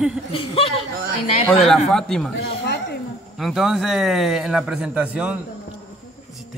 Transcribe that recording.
O de la Fátima. Entonces, en la presentación, si te